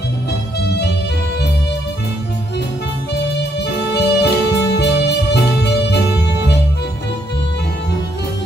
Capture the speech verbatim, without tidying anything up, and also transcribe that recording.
(no speech)